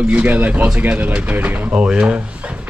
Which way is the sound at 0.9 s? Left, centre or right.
Right.